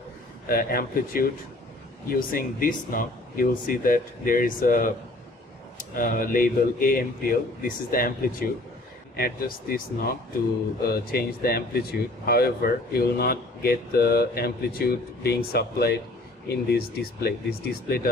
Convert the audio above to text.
Amplitude, using this knob, you will see that there is a label AMPL. This is the amplitude. Adjust this knob to change the amplitude. However, you will not get the amplitude being supplied in this display. This display